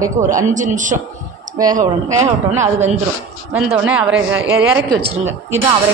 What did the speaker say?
ஒரு 5 நிமிஷம் வேக விடணும். வேக விட்டோடனே அது வெந்துடும். வெந்தோடனே அவரைக்காய் இறக்கி வச்சுருங்க. இதுதான் அவரை.